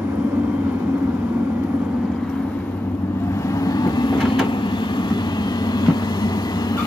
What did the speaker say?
(no speech)